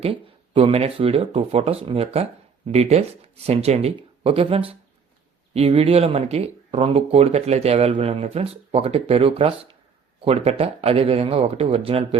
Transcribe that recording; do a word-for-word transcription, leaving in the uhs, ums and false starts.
Two minutes video, two photos, మీ యొక్క details send చేయండి. Okay friends, ఈ వీడియోలో మనకి రెండు కోడిపెట్టలు అయితే అవైలబుల్ ఉన్నాయి ఫ్రెండ్స్. ఒకటి పెరు క్రాస్ కోడిపెట్ట, అదేవిధంగా ఒకటి ఒరిజినల్ పెరు.